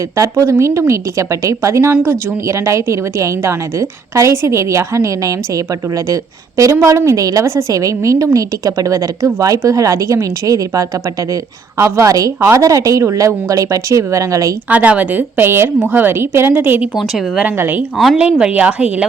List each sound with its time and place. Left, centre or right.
0.2 s a woman's voice: right
14.7 s a woman's voice: centre
17.9 s a woman's voice: centre
18.2 s a woman's voice: centre